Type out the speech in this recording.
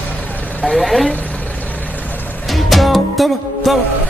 Então, toma, toma.